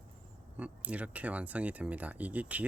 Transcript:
이렇게 완성이 됩니다. 이게 기계.